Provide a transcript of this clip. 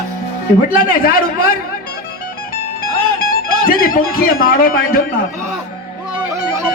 એ વડલાના ઝાડ ઉપર જેની પંખીએ માળો બાંધ્યો બાપ.